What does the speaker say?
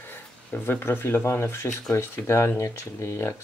Wyprofilowane wszystko jest idealnie, czyli jak